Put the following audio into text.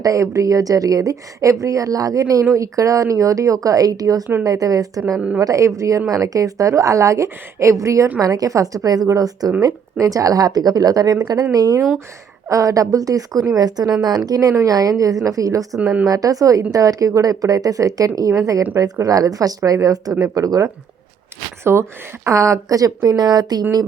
Every year జరిగేది. Every year లాగే నేను ఇక్కడ నియర్లీ ఒక 8 ఇయర్స్ నుండి అయితే వేస్తున్నాను అనమాట. ఎవ్రీ ఇయర్ మనకే ఇస్తారు. అలాగే ఎవ్రీ ఇయర్ మనకే ఫస్ట్ ప్రైజ్ కూడా వస్తుంది. నేను చాలా హ్యాపీగా ఫీల్ అవుతాను, ఎందుకంటే నేను డబ్బులు తీసుకుని వేస్తున్న దానికి నేను న్యాయం చేసిన ఫీల్ వస్తుందన్నమాట. సో ఇంతవరకు కూడా ఎప్పుడైతే ఈవెన్ సెకండ్ ప్రైజ్ కూడా రాలేదు, ఫస్ట్ ప్రైజే వస్తుంది ఎప్పుడు కూడా. సో ఆ అక్క చెప్పిన థీమ్ని.